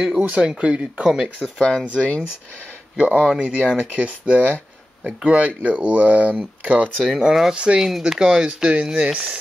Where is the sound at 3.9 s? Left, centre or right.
Right.